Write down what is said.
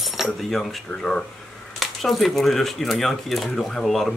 For the youngsters or some people who just, you know, young kids who don't have a lot of